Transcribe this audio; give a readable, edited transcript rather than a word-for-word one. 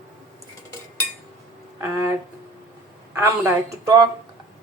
আর আমরা একটু টক।